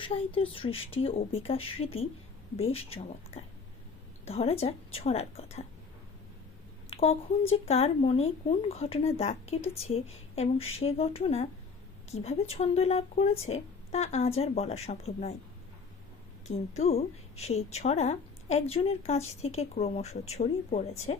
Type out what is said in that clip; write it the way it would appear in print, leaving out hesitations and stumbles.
সাহিত্যের সৃষ্টি ও বিকাশ রীতি বেশ চমৎকার। ধরা যাক ছড়ার কথা। কখন যে কার মনে কোন ঘটনা দাগ কেটেছে এবং সে ঘটনা কিভাবে ছন্দ লাভ করেছে তা আজ আর বলা সম্ভব নয়, কিন্তু সেই ছড়া একজনের কাছ থেকে ক্রমশ ছড়িয়ে পড়েছে।